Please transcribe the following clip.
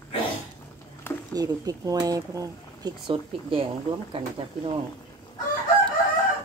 จี่บักพริกหน่วย พริกสด พริกแดงรวมกันจ้ะพี่น้อง